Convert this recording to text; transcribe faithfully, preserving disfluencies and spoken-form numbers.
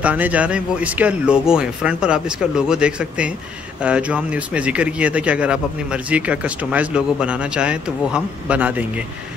बताने जा रहे हैं वो इसका लोगो है। फ्रंट पर आप इसका लोगो देख सकते हैं, जो हमने उसमें ज़िक्र किया था कि अगर आप अपनी मर्ज़ी का कस्टमाइज़ लोगो बनाना चाहें तो वो हम बना देंगे।